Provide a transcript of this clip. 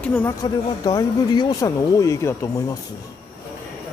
駅の中ではだいぶ利用者の多い駅だと思います。